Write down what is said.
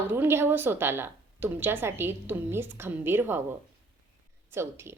आवरून घ्यावं स्वतःला. तुमच्यासाठी तुम्हीच खंबीर व्हावं. चौथी.